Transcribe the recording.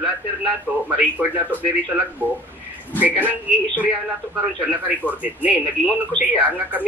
Blotter nato, ma-record nato diri sa logbook kay kanang giistoryahan nato karon, sir, naka-recorded ni. Nagingon ko sa iya nga kami.